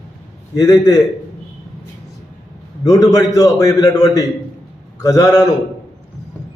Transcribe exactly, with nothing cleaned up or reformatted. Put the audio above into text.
ఏదైతే లోటు బడ్జెట్తో అప్పచెప్పినటువంటి ఖజానాను.